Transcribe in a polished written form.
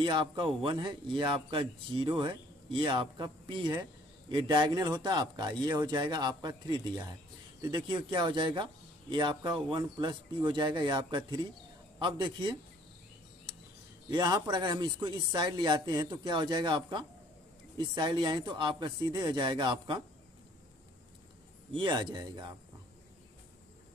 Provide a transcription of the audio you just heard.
ये आपका 1 है, ये आपका 0 है, ये आपका p है, ये डायगोनल होता है आपका, ये हो जाएगा आपका 3 दिया है। तो देखिए क्या हो जाएगा, ये आपका 1 प्लस p हो जाएगा, ये आपका 3। अब देखिए यहाँ पर अगर हम इसको इस साइड ले आते हैं तो क्या हो जाएगा आपका, इस साइड ले आए तो आपका सीधे हो जाएगा आपका, ये आ जाएगा आपका।